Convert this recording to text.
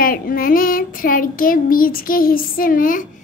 मैंने थ्रेड के बीच के हिस्से में।